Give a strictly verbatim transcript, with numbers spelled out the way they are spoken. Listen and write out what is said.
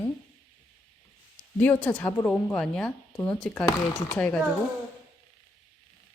응? 리오 차 잡으러 온 거 아니야? 도너츠 가게에 주차해가지고.